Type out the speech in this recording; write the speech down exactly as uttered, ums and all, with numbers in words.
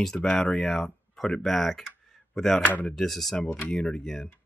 The battery out, put it back without having to disassemble the unit again.